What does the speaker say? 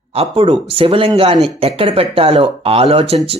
అప్పుడు శివలింగాన్ని ఎక్కడ పెట్టాలో ఆలోచించి.